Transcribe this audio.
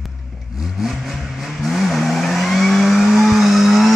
(no speech)